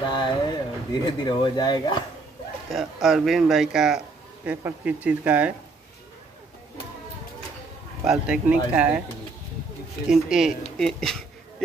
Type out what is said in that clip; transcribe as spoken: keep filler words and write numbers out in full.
रहा है और धीरे धीरे हो जाएगा। तो अरविंद भाई का पेपर किस चीज़ का है? पॉलिटेक्निक का है। इन ए, ए,।